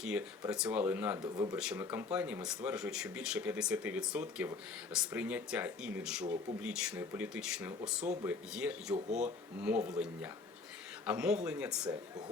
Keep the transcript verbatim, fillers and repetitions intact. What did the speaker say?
Працювали над виборчими кампаніями, стверджують, що більше п'ятдесяти відсотків сприйняття іміджу публічної політичної особи є його мовлення. А мовлення – це